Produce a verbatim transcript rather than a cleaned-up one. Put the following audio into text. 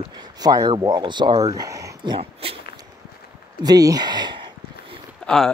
firewalls, our, you know, the uh,